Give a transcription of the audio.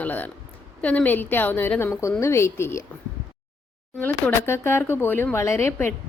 എന്നുള്ളതാണ്. ഇതൊന്ന് മെൽറ്റ് ആവുന്നവരെ നമുക്കൊന്ന് വെയിറ്റ് ചെയ്യാം. നിങ്ങൾ തുടക്കക്കാർക്ക് പോലും വളരെ പെട്ടെന്ന്.